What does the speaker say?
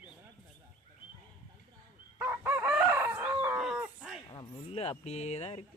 ஆனால் முள் அப்படியே தான் இருக்குது.